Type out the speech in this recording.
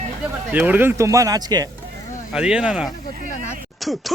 ಈ ಹುಡ್ಗಂಗೆ ತುಂಬ ನಾಚಿಕೆ, ಅದೇನ.